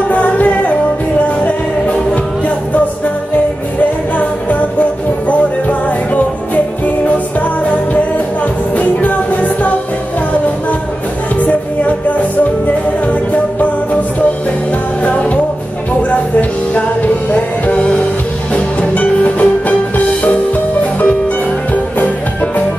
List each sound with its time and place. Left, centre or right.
0.1 s music: left
4.2 s music: left
8.7 s music: left
11.4 s music: left
16.1 s music: left
21.9 s music: left